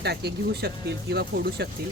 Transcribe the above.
टाके घेऊ शकतील किंवा फोडू शकतील.